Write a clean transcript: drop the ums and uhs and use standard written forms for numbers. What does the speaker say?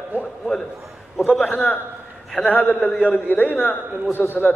مؤلم. وطبعا إحنا هذا الذي يرد إلينا من مسلسلات.